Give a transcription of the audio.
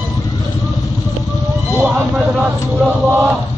محمد رسول الله.